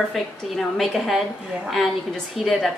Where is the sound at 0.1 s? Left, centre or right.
Centre.